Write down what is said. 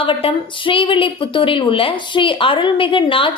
மாவட்டம் ஸ்ரீவில்லிபுத்தூரில் உள்ள ஸ்ரீ அருள்மிகு.